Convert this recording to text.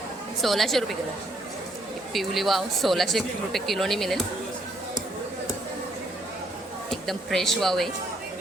1600 रुपये kilo. पिवली wow 1600 रुपये किलोनी मिळेल. एकदम फ्रेश वाव आहे.